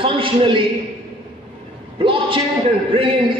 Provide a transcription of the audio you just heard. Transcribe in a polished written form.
Functionally, blockchain can bring in